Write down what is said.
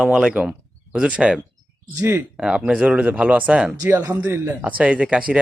আসসালামু আলাইকুম হুজুর সাহেব। জি। আপনি জরুরি যে ভালো আছেন? জি আলহামদুলিল্লাহ। আচ্ছা, এই যে কাশিরা।